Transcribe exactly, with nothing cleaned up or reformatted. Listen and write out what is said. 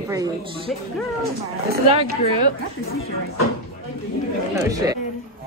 Bridge. This is our group. Oh shit.